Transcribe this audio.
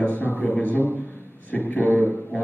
La simple raison, c'est que